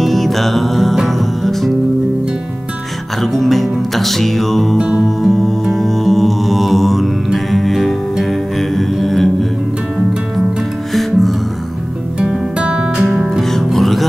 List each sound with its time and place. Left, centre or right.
0.0 s music: centre
3.2 s music: centre
4.7 s music: centre
5.0 s music: centre
10.9 s music: centre
12.5 s music: centre